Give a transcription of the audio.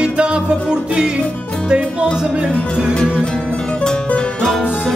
Gritava por ti teimosamente. Não.